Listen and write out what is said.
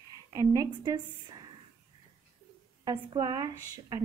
And next is a squash.